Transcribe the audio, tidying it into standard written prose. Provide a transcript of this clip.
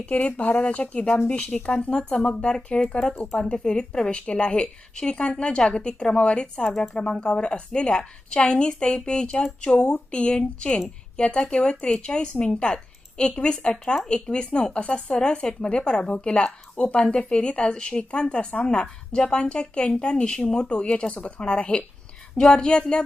एकेरीत भारताच्या किदांबी श्रीकांतनं चमकदार खेळ करत उपांत्य फेरीत प्रवेश केला आहे. श्रीकांतनं जागतिक क्रमवारीत सहाव्या क्रमांकावर असलेल्या चायनीज तैपेईच्या चोऊ टिएन चेन याचा केवळ 43 मिनिटात 21-18, 21-9 असा सरळ सेटमध्ये पराभव केला. उपांत्य फेरीत आज श्रीकांतचा सामना जपानच्या केंटा निशिमोटो याच्यासोबत होणार आहे. जॉर्जियातल्या.